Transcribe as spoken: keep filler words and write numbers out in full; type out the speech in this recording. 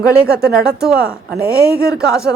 உங்களையும் கர்த்தர் நடத்துவா. அநேகருக்கு ஆசீர்வாதம்.